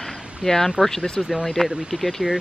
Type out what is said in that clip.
Yeah, unfortunately this was the only day that we could get here,